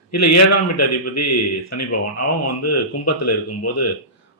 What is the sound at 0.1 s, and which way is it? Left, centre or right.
Speech, left.